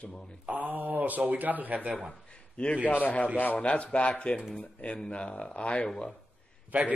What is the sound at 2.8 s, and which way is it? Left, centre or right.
Speech, left.